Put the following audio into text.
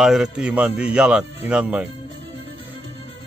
Ahirette iman diye yalan. İnanmayın.